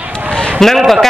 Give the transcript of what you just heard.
និងប្រ